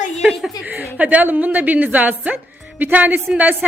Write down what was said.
Hadi alın bunu da biriniz alsın. Bir tanesini de.